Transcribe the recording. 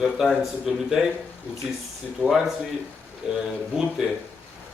Звертаємося до людей у цій ситуації бути.